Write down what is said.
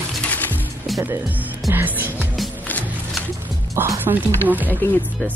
Look at this. Oh, something's not. I think it's this.